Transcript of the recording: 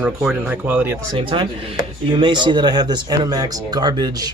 Record in high quality at the same time. You may see that I have this Enermax garbage